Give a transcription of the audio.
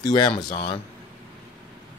Through Amazon.